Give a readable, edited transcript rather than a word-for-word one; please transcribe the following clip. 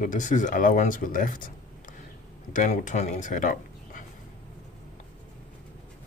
So this is the allowance we left. Then we'll turn inside out.